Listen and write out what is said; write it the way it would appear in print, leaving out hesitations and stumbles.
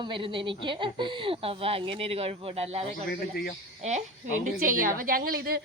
വരുന്നു എനിക്ക്. അപ്പൊ അങ്ങനെ ഒരു കുഴപ്പമുണ്ട്, അല്ലാതെ കുഴപ്പമില്ല. വീണ്ടും ചെയ്യാം. അപ്പൊ ഞങ്ങളിത്.